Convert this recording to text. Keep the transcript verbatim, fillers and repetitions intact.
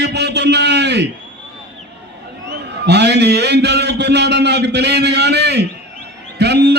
పోతున్నాయి. ఆయన ఏం చదువుకున్నాడో నాకు తెలియదు కానీ కన్న.